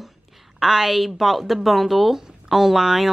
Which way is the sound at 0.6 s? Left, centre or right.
Centre.